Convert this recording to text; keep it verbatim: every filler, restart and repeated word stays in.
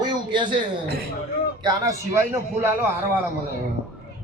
એવું કહે છે કે આના સિવાયનો ફૂલ આલો હારવાળા મને.